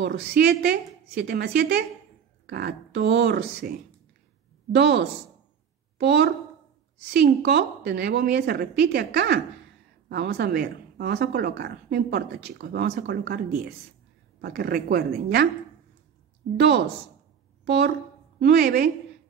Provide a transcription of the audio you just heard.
Por 7, 7 más 7, 14. 2 por 5, de nuevo, miren, se repite acá. Vamos a ver, vamos a colocar, no importa, chicos, vamos a colocar 10, para que recuerden, ¿ya? 2 por 9,